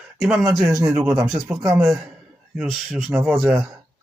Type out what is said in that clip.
I mam nadzieję, że niedługo tam się spotkamy. Już na wodzie.